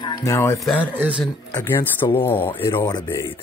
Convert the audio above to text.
Now, if that isn't against the law, it ought to be.